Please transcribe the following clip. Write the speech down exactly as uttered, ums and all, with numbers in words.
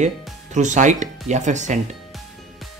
Through site या फिर Saint.